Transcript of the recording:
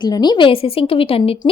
వేసేసి ఇంకా వీటన్నిటిని.